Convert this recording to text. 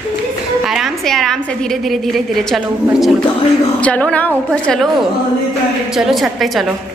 आराम से आराम से, धीरे धीरे धीरे धीरे चलो ऊपर चलो, चलो ना ऊपर चलो, चलो छत पे चलो।